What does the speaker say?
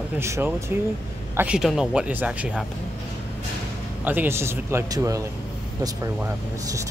I can show it to you. I actually don't know what is actually happening. I think it's just like too early. That's probably what happened. It's just